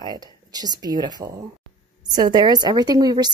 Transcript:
It's just beautiful. So there is everything we received.